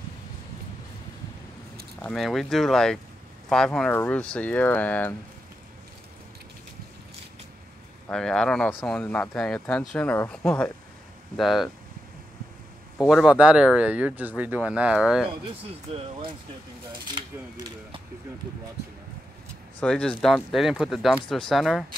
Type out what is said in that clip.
I mean, we do like 500 roofs a year, and I mean, I don't know if someone's not paying attention or what. That. But what about that area? You're just redoing that, right? No, this is the landscaping guy. He's gonna do the. He's gonna put rocks in there. So they just dumped. They didn't put the dumpster center.